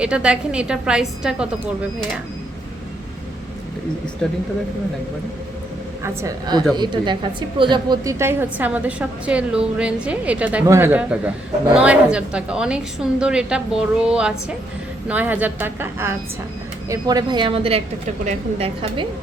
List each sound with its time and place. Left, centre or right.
0.0 s a woman's voice: centre
4.2 s a woman's voice: centre
6.0 s a woman's voice: centre